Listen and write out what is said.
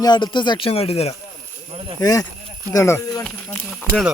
ഇനി അടുത്ത സെക്ഷൻ കാട്ടി തരാം. ഇതുണ്ടോ, ഇതുണ്ടോ?